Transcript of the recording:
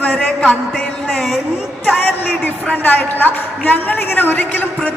വരെ കണ്ടതിന് entirely different ആയിട്ടുള്ള, ഞങ്ങളിങ്ങനെ ഒരിക്കലും.